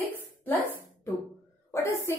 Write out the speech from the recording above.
6 plus 2. What is 6?